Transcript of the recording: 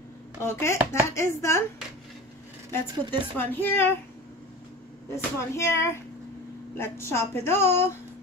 Okay, that is done. Let's put this one here, this one here. Let's chop it all.